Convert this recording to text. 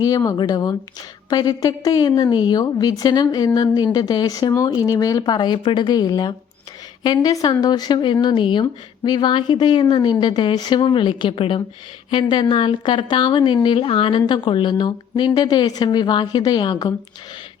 മകുടവും. പരിത്യക്തയെന്ന് നീയോ വിജനം എന്ന് നിന്റെ ദേശമോ ഇനിമേൽ പറയപ്പെടുകയില്ല. എന്റെ സന്തോഷം എന്നു നീയും വിവാഹിതയെന്ന് നിന്റെ ദേശവും വിളിക്കപ്പെടും. എന്തെന്നാൽ കർത്താവ് നിന്നിൽ ആനന്ദം കൊള്ളുന്നു, നിന്റെ ദേശം വിവാഹിതയാകും.